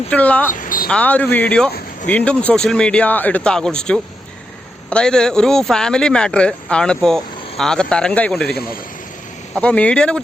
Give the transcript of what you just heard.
ആ ഒരു വീഡിയോ വീണ്ടും സോഷ്യൽ മീഡിയ എടുത്ത് ആഘോഷിച്ചു. അതായത് ഒരു ഫാമിലി മാറ്റർ ആണിപ്പോൾ ആകെ തരംഗമായിക്കൊണ്ടിരിക്കുന്നത്. അപ്പോൾ മീഡിയനെ.